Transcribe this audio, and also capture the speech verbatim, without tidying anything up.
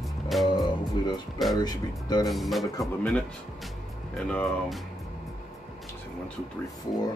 Uh, hopefully this battery should be done in another couple of minutes. And um, let's see, one, two, three, four.